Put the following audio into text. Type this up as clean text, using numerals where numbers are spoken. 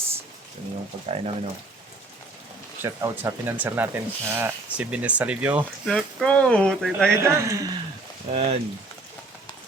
Ito na yung pagkain namin, oh. Shout out sa financer natin, sa si Bines Salivio. Nako, tayo tayo dyan. Yan.